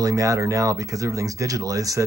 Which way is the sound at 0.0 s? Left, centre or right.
Right.